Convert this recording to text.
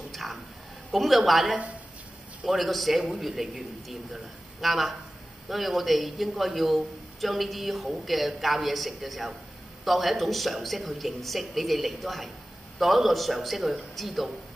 慘。咁嘅話咧，我哋個社會越嚟越唔掂㗎啦，啱嘛？所以我哋應該要將呢啲好嘅教嘢食嘅時候，當係一種常識去認識。你哋嚟都係當一個常識去知道。